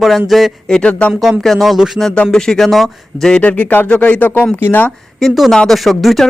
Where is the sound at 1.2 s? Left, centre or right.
Centre.